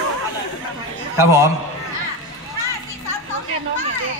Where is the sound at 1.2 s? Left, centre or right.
Centre.